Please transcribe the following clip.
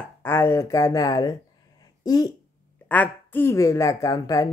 al canal y active la campanita.